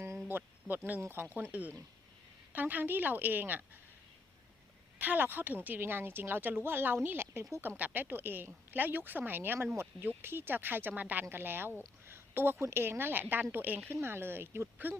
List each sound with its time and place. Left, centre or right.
0.3 s a sound: right
1.0 s speech: right
1.5 s speech: right
4.9 s speech: right
13.9 s speech: right